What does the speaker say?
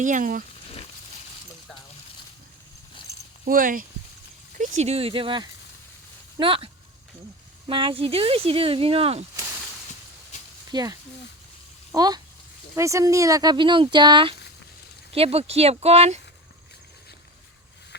เลี้ยงวะ เบิ่งตามัน เว้ย คือขี้ดื้อใช่ปะ เนาะ มาขี้ดื้อขี้ดื้อพี่น้อง เพีย โอ้ ไปซ้ำนี่ละค่ะพี่น้องจ้า เก็บบักเขียบก่อน